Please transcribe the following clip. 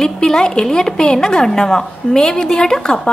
ලිප්පිලා එළියට පේන්න ගන්නවා. මේ විදිහට කපා.